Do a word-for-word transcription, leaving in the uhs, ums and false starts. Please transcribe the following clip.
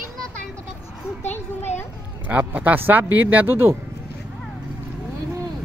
Não tem jumento. Ah, tá sabido, né, Dudu? Uhum.